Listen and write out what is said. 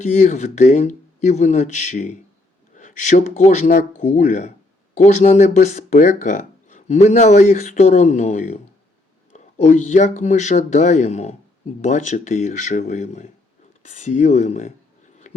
Їх вдень і вночі, щоб кожна куля, кожна небезпека минала їх стороною. Ой, як ми жадаємо бачити їх живими, цілими.